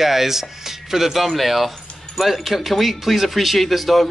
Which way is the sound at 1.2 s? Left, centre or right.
Centre.